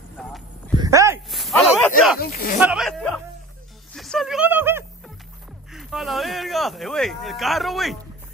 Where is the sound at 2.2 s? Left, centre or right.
Left.